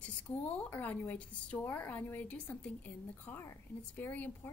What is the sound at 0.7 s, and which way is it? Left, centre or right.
A woman's voice, left.